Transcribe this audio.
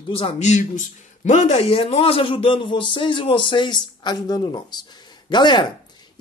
Dos amigos. Manda aí, é nós ajudando vocês e vocês ajudando nós. Galera,